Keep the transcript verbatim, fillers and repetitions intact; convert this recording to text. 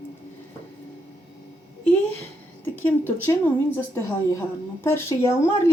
І таким то чином він застигає гарно. Перший я у марлі.